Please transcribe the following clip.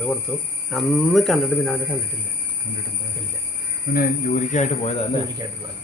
കൊടുത്തു. അന്ന് കണ്ടിട്ട് പിന്നെ അവനെ കണ്ടിട്ടില്ല. കണ്ടിട്ടില്ല. ഇല്ല. പിന്നെ ജോലിക്കായിട്ട് പോയതല്ലേ? ജോലിക്കായിട്ട് പോയത്.